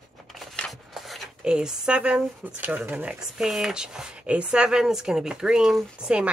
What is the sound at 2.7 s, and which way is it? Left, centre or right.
Speech, right.